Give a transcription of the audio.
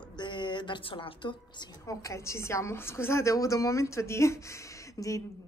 Verso l'alto. Sì, ok, ci siamo. Scusate, ho avuto un momento di